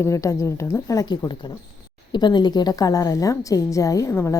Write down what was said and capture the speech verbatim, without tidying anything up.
Minute അഞ്ച് minute ഒന്ന് ഇളക്കി കൊടുക്കണം. ഇപ്പം നെല്ലിക്കയുടെ കളറെല്ലാം ചേഞ്ചായി നമ്മൾ.